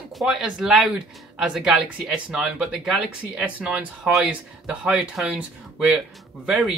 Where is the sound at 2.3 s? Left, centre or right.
Centre.